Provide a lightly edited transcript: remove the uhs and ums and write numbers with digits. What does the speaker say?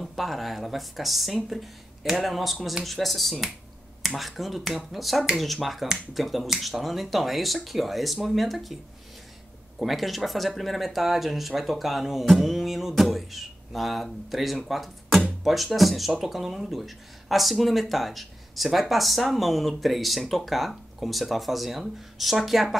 Parar, ela vai ficar sempre, ela é o nosso, como se a gente estivesse assim, ó, marcando o tempo. Sabe quando a gente marca o tempo da música instalando? Então, é isso aqui, ó, é esse movimento aqui. Como é que a gente vai fazer a primeira metade? A gente vai tocar no 1 e no 2. Na 3 e no 4, pode estudar assim, só tocando no 1 e no 2. A segunda metade, você vai passar a mão no 3 sem tocar, como você estava fazendo, só que a